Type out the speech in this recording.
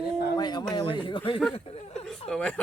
เอาไหมเอาไหมเอาไหมอีกเอาไหม เอาไหม